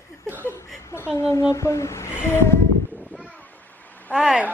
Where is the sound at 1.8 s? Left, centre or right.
Left.